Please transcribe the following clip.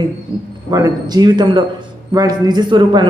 వాళ్ళ జీవితంలో వాళ్ళ నిజ స్వరూపాన్ని.